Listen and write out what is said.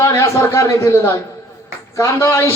ह्या सरकारने दिलेलं आहे. कांदा 80.